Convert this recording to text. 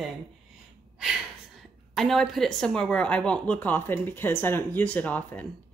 I know I put it somewhere where I won't look often because I don't use it often.